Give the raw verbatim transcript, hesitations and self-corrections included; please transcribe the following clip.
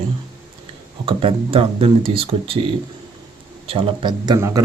ఒక పెద్ద అద్దుని తీసుకొచ్చి చాలా పెద్ద నగరం.